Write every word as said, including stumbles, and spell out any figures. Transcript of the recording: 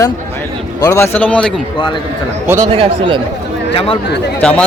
বড় ভাই, আসসালামু আলাইকুম। ওয়ালাইকুম সালাম। কোথা থেকে আসছিলেন? জামালপুর। জামাল।